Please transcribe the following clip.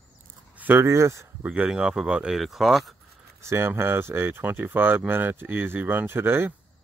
30th, we're getting off about 8 o'clock. Sam has a 25-minute easy run today.